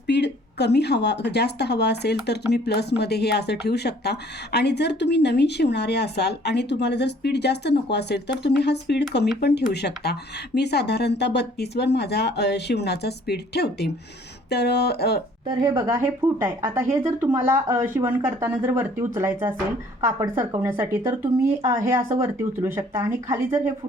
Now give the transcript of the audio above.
Speed कमी हवा, जास्त हवा असेल तर तुम्ही प्लसमध्ये हे असं ठेवू शकता. आणि जर तुम्ही नवीन शिवणारे असाल आणि तुम्हाला जर स्पीड जास्त नको असेल तर तुम्ही हा स्पीड कमी पण ठेवू शकता. मी साधारणतः 32वर माझा शिवणाचा स्पीड ठेवते. तर हे बघा, हे फूट आहे. आता हे जर तुम्हाला शिवण करताना जर वरती उचलायचं असेल कापड सरकवण्यासाठी तर तुम्ही हे असं वरती उचलू शकता आणि खाली जर हे फूट